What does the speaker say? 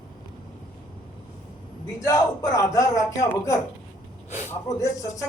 બીજા ઉપર આધાર રાખ્યા વગર આપણો દેશ સશક્ત.